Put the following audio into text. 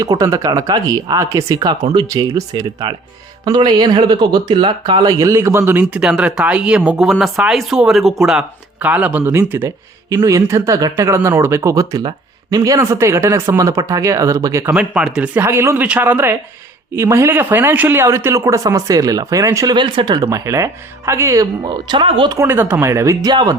ಕೊಟ್ಟಂತ ಕಾರಣಕ್ಕಾಗಿ ಆಕೆ ಸಿಕ್ಕಾಕೊಂಡು ಜೈಲು ಸೇರಿದ್ದಾಳೆ. ಒಂದು ವೇಳೆ ಏನು ಹೇಳಬೇಕೋ ಗೊತ್ತಿಲ್ಲ. ಕಾಲ ಎಲ್ಲಿಗೆ ಬಂದು ನಿಂತಿದೆ ಅಂದರೆ ತಾಯಿಯೇ ಮಗುವನ್ನು ಸಾಯಿಸುವವರೆಗೂ ಕೂಡ ಕಾಲ ಬಂದು ನಿಂತಿದೆ. ಇನ್ನು ಎಂಥೆಂಥ ಘಟನೆಗಳನ್ನು ನೋಡಬೇಕೋ ಗೊತ್ತಿಲ್ಲ. ನಿಮ್ಗೆ ಏನನ್ಸುತ್ತೆ ಈ ಘಟನೆಗೆ ಸಂಬಂಧಪಟ್ಟ ಹಾಗೆ? ಅದರ ಬಗ್ಗೆ ಕಮೆಂಟ್ ಮಾಡಿ ತಿಳಿಸಿ. ಹಾಗೆ ಇಲ್ಲೊಂದು ವಿಚಾರ ಅಂದರೆ, ಈ ಮಹಿಳೆಗೆ ಫೈನಾನ್ಷಿಯಲಿ ಯಾವ ರೀತಿಯಲ್ಲೂ ಕೂಡ ಸಮಸ್ಯೆ ಇರಲಿಲ್ಲ. Financially well settled ಮಹಿಳೆ, ಹಾಗೆ ಚೆನ್ನಾಗಿ ಓದ್ಕೊಂಡಿದ್ದಂಥ ಮಹಿಳೆ, ವಿದ್ಯಾವಂತ.